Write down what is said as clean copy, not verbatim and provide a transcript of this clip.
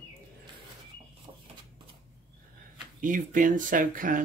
You've been so kind.